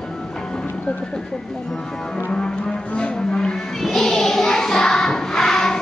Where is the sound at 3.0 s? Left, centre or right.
Centre.